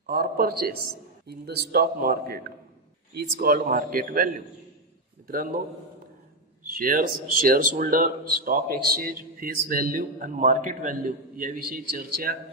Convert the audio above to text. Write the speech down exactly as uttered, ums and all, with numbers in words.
Or purchase in the stock market is called market value. मित्रांनो, shares, shares holder, stock exchange, face value आणि market value याविषयी चर्चा.